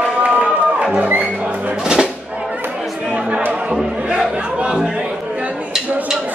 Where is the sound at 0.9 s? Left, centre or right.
Right.